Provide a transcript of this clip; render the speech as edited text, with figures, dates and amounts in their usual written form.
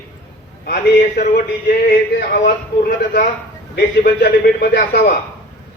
आणि हे सर्व डीजे हे ते आवाज पूर्ण त्याचा डेसिबलच्या लिमिटमध्ये असावा.